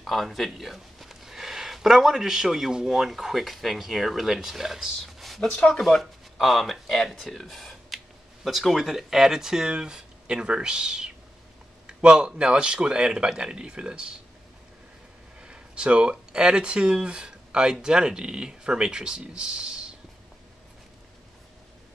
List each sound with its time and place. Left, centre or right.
0.0 s speech: centre
15.4 s speech: centre